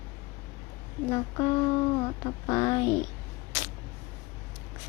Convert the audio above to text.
แล้วก็ต่อไป